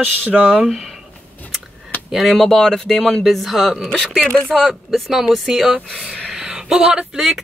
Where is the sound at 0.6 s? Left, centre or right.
Centre.